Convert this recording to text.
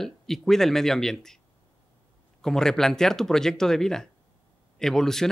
Y cuida el medio ambiente. Como replantear tu proyecto de vida. Evoluciona.